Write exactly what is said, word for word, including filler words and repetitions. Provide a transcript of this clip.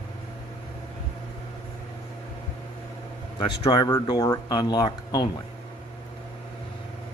That's driver door unlock only.